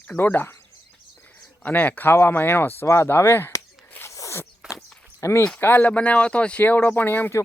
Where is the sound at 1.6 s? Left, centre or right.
Left.